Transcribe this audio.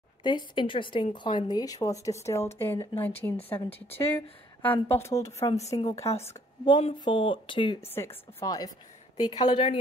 This interesting Clynelish was distilled in 1972 and bottled from single cask 14265. The Caledonia